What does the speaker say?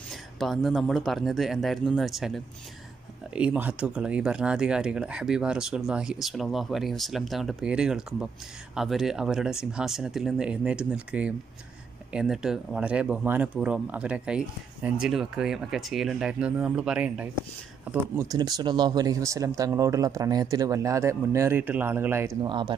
അപ്പോൾ അന്ന് നമ്മൾ പറഞ്ഞത് എന്തായിരുന്നു എന്ന് വെച്ചാൽ, ഈ മഹത്തുക്കൾ, ഈ ഭരണാധികാരികൾ ഹബീബ റസൂലുള്ളാഹി സ്വല്ലല്ലാഹു അലൈഹി വസല്ലം തങ്ങളുടെ പേര് കേൾക്കുമ്പം അവർ അവരുടെ സിംഹാസനത്തിൽ നിന്ന് എഴുന്നേറ്റ് നിൽക്കുകയും എന്നിട്ട് വളരെ ബഹുമാനപൂർവ്വം അവരെ കൈ നെഞ്ചിൽ വെക്കുകയും ഒക്കെ ചെയ്യലുണ്ടായിരുന്നു എന്ന് നമ്മൾ പറയുണ്ടായി. അപ്പോൾ മുത്തുനബി സല്ലല്ലാഹു അലൈഹി വസല്ലം തങ്ങളോടുള്ള പ്രണയത്തിൽ വല്ലാതെ മുന്നേറിയിട്ടുള്ള ആളുകളായിരുന്നു ആ.